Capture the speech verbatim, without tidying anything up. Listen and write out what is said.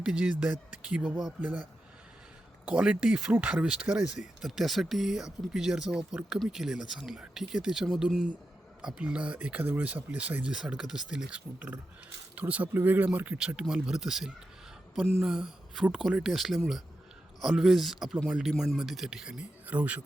Is that की बाबा आपल्याला quality fruit harvest करायचं आहे, तर त्यासाठी आपण पी जी आरचा वापर कमी केलेला चांगला. ठीक आहे, त्याच्यामधून आपल्याला एखाद्या वेळेस आपले सायझेस अडकत असतील, एक्सपोर्टर थोडंसं आपल्या वेगळ्या मार्केटसाठी माल भरत असेल, पण फ्रूट क्वालिटी असल्यामुळं ऑलवेज आपला माल डिमांडमध्ये त्या ठिकाणी राहू शकतो.